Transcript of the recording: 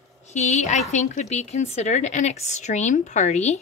He, I think, would be considered an extreme party.